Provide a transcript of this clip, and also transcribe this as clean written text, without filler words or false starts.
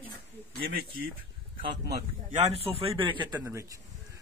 Yemek yiyip kalkmak. Yani sofrayı bereketlendirmek.